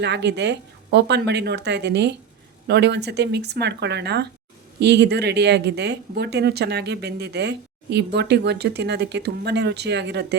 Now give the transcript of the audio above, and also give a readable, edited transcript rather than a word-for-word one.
ಆಗಿದೆ. ಓಪನ್ ಮಾಡಿ ನೋಡ್ತಾ ಇದ್ದೀನಿ. ನೋಡಿ, ಒಂದ್ಸತಿ ಮಿಕ್ಸ್ ಮಾಡ್ಕೊಳ್ಳೋಣ. ಈಗಿದು ರೆಡಿಯಾಗಿದೆ. ಬೋಟಿನೂ ಚೆನ್ನಾಗಿ ಬೆಂದಿದೆ. ಈ ಬೋಟಿ ಗೊಜ್ಜು ತಿನ್ನೋದಕ್ಕೆ ತುಂಬಾ ರುಚಿಯಾಗಿರುತ್ತೆ.